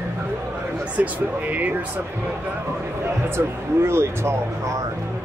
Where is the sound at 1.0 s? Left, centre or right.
Right.